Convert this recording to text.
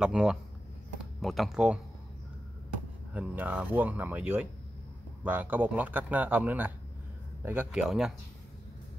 Lọc nguồn 100 phô hình vuông nằm ở dưới và có bông lót cách âm nữa này. Đây các kiểu nha.